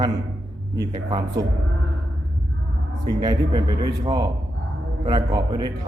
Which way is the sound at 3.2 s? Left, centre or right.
Centre.